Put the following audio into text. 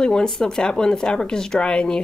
When the fabric is dry and you